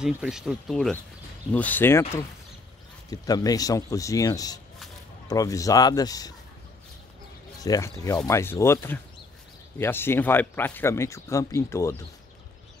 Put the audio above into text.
Infraestrutura no centro, que também são cozinhas improvisadas, certo? E ó, mais outra. E assim vai praticamente o camping todo.